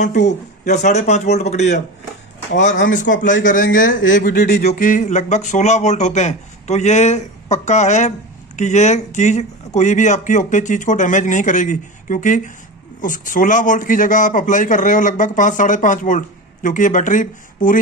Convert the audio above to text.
2 या 5.5 वोल्ट पकड़िए आप, और हम इसको अप्लाई करेंगे AVDD जो कि लगभग 16 वोल्ट होते हैं। तो ये पक्का है कि ये चीज़ कोई भी आपकी ओके चीज़ को डैमेज नहीं करेगी, क्योंकि उस 16 वोल्ट की जगह आप अप्लाई कर रहे हो लगभग 5 5.5 वोल्ट, जो कि ये बैटरी पूरी।